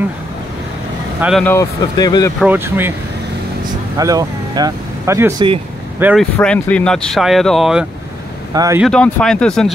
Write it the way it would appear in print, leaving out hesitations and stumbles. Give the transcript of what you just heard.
I don't know if they will approach me. Hello. Yeah. But you see, very friendly, not shy at all. You don't find this in